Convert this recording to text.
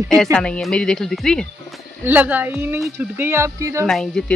ऐसा नहीं है, मेरी देख दिख रही है, लगाई नहीं, छूट गई आपकी तो। नहीं, जितनी।